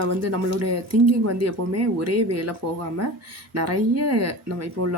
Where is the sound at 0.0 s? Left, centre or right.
Right.